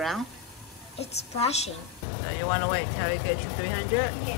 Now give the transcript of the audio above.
Brown? It's splashing. So you want to wait till you get to 300?